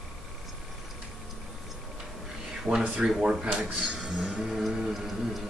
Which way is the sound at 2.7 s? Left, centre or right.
Centre.